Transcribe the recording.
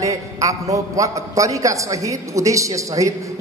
आफ्नो तरिका सहित, उद्देश्य सहित।